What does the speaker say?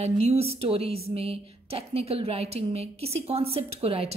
News stories में, technical writing में किसी कॉन्सेप्ट को राइट।